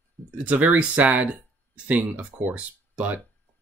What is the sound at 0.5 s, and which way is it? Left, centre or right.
Speech, right.